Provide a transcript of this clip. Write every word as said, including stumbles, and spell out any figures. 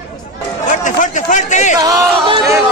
¡Fuerte, fuerte, fuerte!